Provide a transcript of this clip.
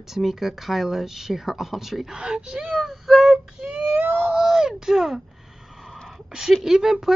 Tamika, Kyla, Cher, Autry. She is so cute. She even put